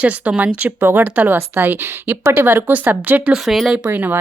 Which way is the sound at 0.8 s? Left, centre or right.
Right.